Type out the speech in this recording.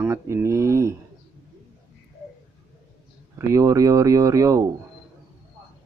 Banget ini. Rio Rio Rio Rio.